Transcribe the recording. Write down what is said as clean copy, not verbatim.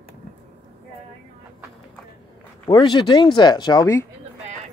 Where's your dings at, Shelby? In the back.